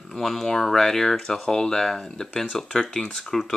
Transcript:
One more right here to hold the pencil, 13 screw to